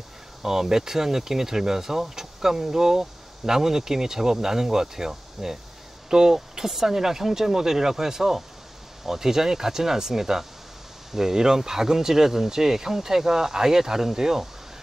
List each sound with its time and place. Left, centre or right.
0.4 s speech: centre